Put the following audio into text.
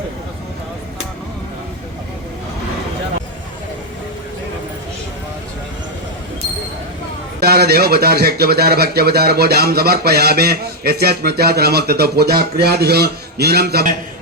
దేవోపచార శక్త్యుపచార భక్త్యుపచార పూజాం సమర్పయామి. యస్య స్మృత్యా నమక్తతో పూజా క్రియాదిషు న్యూనం.